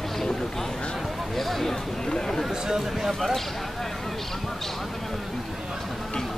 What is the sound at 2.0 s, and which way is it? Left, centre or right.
Speech, centre.